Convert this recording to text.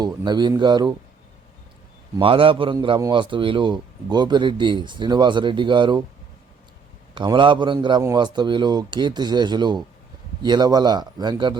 నవీన్ గారు, మాదాపురం గ్రామ వాస్తవ్యులు గోపిరెడ్డి శ్రీనివాసరెడ్డి గారు, కమలాపురం గ్రామ వాస్తవ్యులు కీర్తిశేషులు ఇలవల వెంకట.